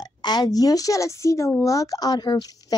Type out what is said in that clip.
And you should have seen the look on her face.